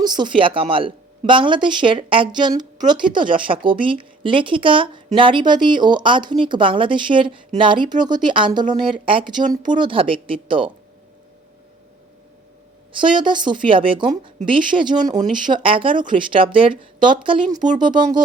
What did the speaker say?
সুফিয়া কামাল বাংলাদেশের একজন প্রথিতযশা কবি, লেখিকা, নারীবাদী ও আধুনিক বাংলাদেশের নারী প্রগতি আন্দোলনের একজন পুরোধা ব্যক্তিত্ব। সৈয়দা সুফিয়া বেগম 20শে জুন 1911 খ্রিস্টাব্দের তৎকালীন পূর্ববঙ্গ।